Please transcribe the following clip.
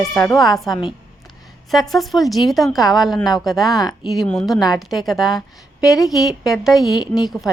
చేస్తాడు ఆసామి. సక్సెస్ఫుల్ జీవితం కావాలన్నావు కదా, ఇది ముందు నాటితే కదా పెరిగి పెద్దయి నీకు.